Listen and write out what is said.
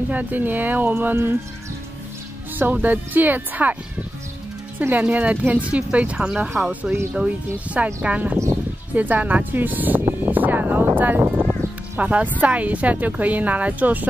一下今年我们收的芥菜，这两天的天气非常的好，所以都已经晒干了。现在拿去洗一下，然后再把它晒一下，就可以拿来做酸。